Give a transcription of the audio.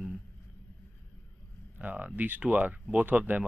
These two are, both of them